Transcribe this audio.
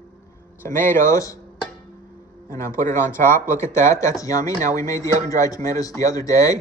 Tomatoes. And I put it on top. Look at that. That's yummy. Now, we made the oven-dried tomatoes the other day.